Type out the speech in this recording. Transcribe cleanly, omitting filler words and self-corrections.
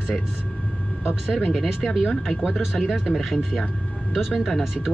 Exits. Observen que en este avión hay cuatro salidas de emergencia, dos ventanas situadas.